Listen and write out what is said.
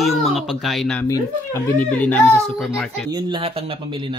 Yung mga pagkain namin ang binibili namin sa supermarket. Yun lahat ang napamili namin.